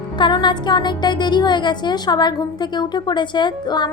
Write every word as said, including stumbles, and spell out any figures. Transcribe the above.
কারণ আজকে অনেকটাই দেরি হয়ে গেছে, সবাই ঘুম থেকে উঠে পড়েছে। তো।